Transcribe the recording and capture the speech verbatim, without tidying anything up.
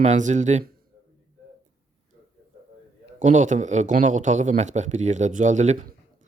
Mənzildir. Qonaq, qonaq otağı və mətbəx bir yerdə düzəldilib.